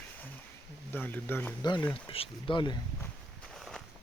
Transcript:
Далі, далі, далі, пішли далі.